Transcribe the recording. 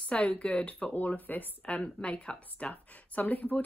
So good for all of this makeup stuff. So I'm looking forward